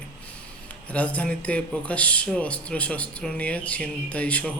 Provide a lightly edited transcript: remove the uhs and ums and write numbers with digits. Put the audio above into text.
রাজধানীতে প্রকাশ্য অস্ত্রশস্ত্র নিয়ে ছিনতাইসহ।